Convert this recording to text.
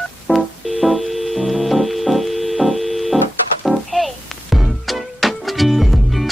Hey.